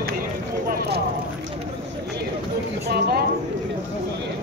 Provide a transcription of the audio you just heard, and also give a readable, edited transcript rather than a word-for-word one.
مباشرة.